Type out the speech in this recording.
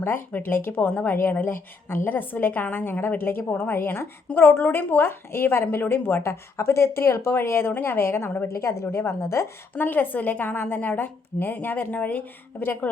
നമ്മുടെ വീട്ടിലേക്ക് പോകുന്ന വഴിയാണ് അല്ലേ. നല്ല രസമില്ലേ കാണാൻ. ഞങ്ങളുടെ വീട്ടിലേക്ക് പോകുന്ന വഴിയാണ്. നമുക്ക് റോഡിലൂടെയും പോവാം, ഈ വരമ്പിലൂടെയും പോവാം കേട്ടോ. അപ്പോൾ ഇത് ഇത്തിരി എളുപ്പ വഴിയായതുകൊണ്ട് ഞാൻ വേഗം നമ്മുടെ വീട്ടിലേക്ക് അതിലൂടെ വന്നത്. അപ്പോൾ നല്ല രസമില്ലേ കാണാൻ തന്നെ അവിടെ. പിന്നെ ഞാൻ വരുന്ന വഴി ഇവരൊക്കെ.